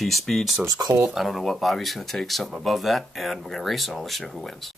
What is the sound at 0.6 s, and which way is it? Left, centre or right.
Speech, right.